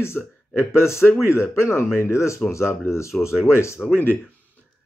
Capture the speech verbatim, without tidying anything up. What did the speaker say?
E perseguire penalmente i responsabili del suo sequestro. Quindi